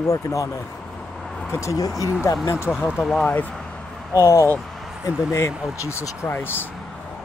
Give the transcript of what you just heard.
Working on it. Continue eating that mental health alive, all in the name of Jesus Christ.